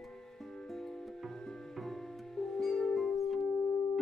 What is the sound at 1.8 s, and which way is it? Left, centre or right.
Music, centre.